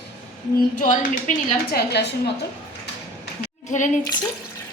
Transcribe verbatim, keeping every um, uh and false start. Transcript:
জল মেপে নিলাম চা গ্লাসের মতো, ঢেলে নিচ্ছি।